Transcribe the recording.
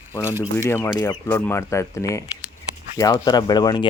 ಒಂದೊಂದು ವೀಡಿಯೋ ಮಾಡಿ ಅಪ್ಲೋಡ್ ಮಾಡ್ತಾ ಇರ್ತೀನಿ. ಯಾವ ಥರ ಬೆಳವಣಿಗೆ.